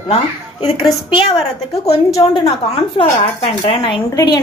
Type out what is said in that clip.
இது கிறிஸ்பியாக வர்றதுக்கு கொஞ்சோண்டு நான் கார்ன்ஃப்ளவர் ஆட் பண்ணுறேன். நான் இன்க்ரீடியன்ட்.